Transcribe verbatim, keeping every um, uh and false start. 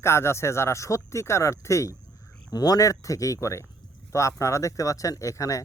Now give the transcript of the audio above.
কাজ আছে যারা সত্যিকার অর্থেই মনের থেকেই করে। তো আপনারা দেখতে পাচ্ছেন এখানে।